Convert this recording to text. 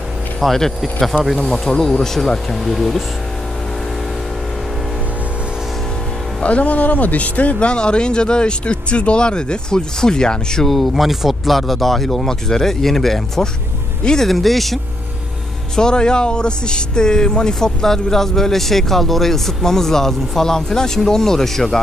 Hayret, ilk defa benim motorla uğraşırlarken görüyoruz. Eleman aramadı işte. Ben arayınca da işte 300 dolar dedi. Full full yani, şu manifoldlar da dahil olmak üzere yeni bir M4. İyi dedim, değişin. Sonra ya orası işte manifoldlar biraz böyle şey kaldı, orayı ısıtmamız lazım falan filan. Şimdi onunla uğraşıyor galiba.